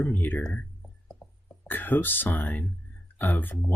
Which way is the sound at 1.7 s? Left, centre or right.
Left.